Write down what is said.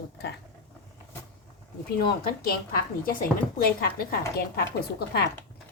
ค่ะ นี่พี่น้องคันแกงผักนี่จะใส่มันเปื่อยคักเลยค่ะ แกงผักเพื่อสุขภาพ